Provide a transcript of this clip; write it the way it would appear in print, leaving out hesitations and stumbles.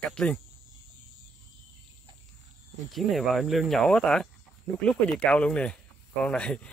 Cạch liền. Chuyến này vào em lương nhỏ quá ta. Nước lúc cái gì cao luôn nè. Con này.